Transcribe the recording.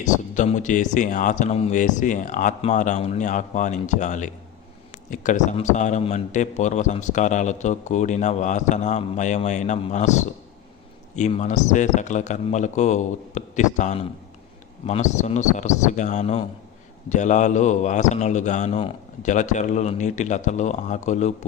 శుద్ధము చేసి ఆసనం వేసి ఆత్మారాముని ఆహ్వానించాలి. ఇక్కడ సంసారం అంటే పూర్వ సంస్కారాలతో కూడిన వాసనమయమైన మనస్సు. ఈ మనస్సే సకల కర్మలకు ఉత్పత్తి స్థానం. మనస్సును సరస్సుగాను, జలాలు వాసనలుగాను, జలచరాలు నీటి లతలు, ఆకులు.